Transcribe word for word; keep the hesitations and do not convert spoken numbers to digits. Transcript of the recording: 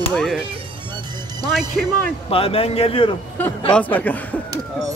Bay Kemal. Ben geliyorum. Bas bakalım.